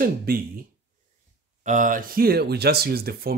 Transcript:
B, here we just use the formula.